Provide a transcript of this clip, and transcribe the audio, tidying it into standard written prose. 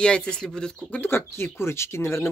Яйца, если будут, ну, какие курочки, наверное,